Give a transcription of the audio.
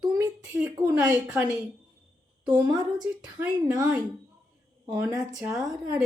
তুমি থেকো না এখানে, তোমারও যে ঠাঁই নাই। অনাচার আর।